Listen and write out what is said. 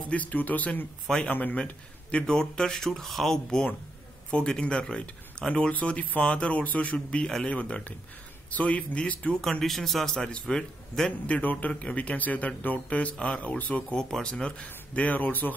This 2005 amendment, the daughter should have born for getting that right, and also the father also should be alive at that time. So if these two conditions are satisfied, then the daughter, we can say that daughters are also coparcener, they are also